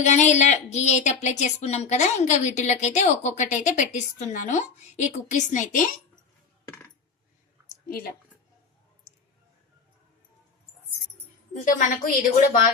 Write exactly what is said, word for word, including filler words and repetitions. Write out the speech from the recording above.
కానీ ఇలా గీ అయితే అప్లై చేసుకున్నాం కదా, ఇంకా వీటిలోకి అయితే ఒక్కొక్కటి అయితే పెట్టిస్తున్నాను ఈ కుకీస్ని అయితే ఇలా. ఇంకా మనకు ఇది కూడా బాగా.